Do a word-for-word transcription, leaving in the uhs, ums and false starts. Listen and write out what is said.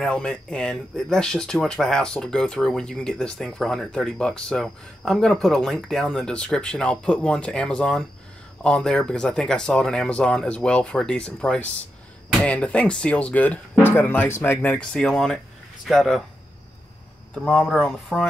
Element, and that's just too much of a hassle to go through when you can get this thing for a hundred thirty bucks. So I'm gonna put a link down in the description. I'll put one to Amazon on there because I think I saw it on Amazon as well for a decent price. And the thing seals good. It's got a nice magnetic seal on it. It's got a thermometer on the front.